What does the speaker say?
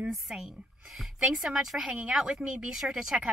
Insane. Thanks so much for hanging out with me. Be sure to check out